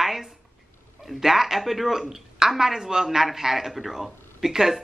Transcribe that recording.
Guys, that epidural, I might as well not have had an epidural because